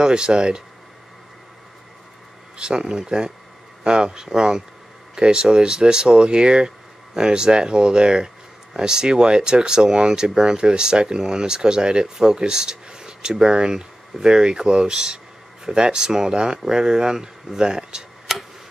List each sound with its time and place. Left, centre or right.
0.0 s speech: right
2.5 s speech: right
18.3 s tick-tock: centre